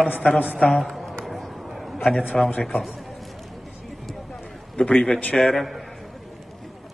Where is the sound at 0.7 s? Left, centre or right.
Centre.